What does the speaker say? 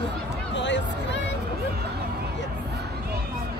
Baie skrik.